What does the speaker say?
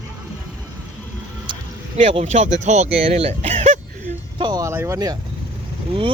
เนี่ยผมชอบแต่ท่อแกนี่แหละ ท่ออะไรวะเนี่ย